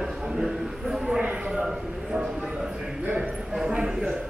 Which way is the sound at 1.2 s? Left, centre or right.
Right.